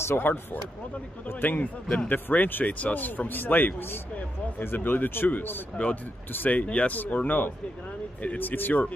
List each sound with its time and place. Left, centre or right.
0.0 s speech: left
6.6 s speech: left